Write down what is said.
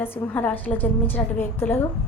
సింహరాశిలో జన్మించిన వ్యక్తులకు.